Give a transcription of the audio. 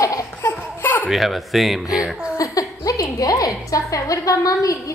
We have a theme here. Looking good. Sophia, what about mommy?